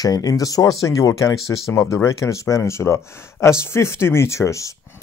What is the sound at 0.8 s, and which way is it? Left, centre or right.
Speech, left.